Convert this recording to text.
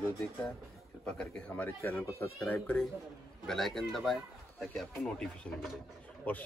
देखता है, कृपा करके हमारे चैनल को सब्सक्राइब करें, बेल आइकन दबाएं ताकि आपको नोटिफिकेशन मिले। और।